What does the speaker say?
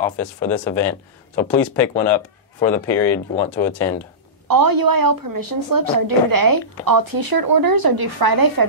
Office for this event, so please pick one up for the period you want to attend. All UIL permission slips are due today. All t-shirt orders are due Friday, February.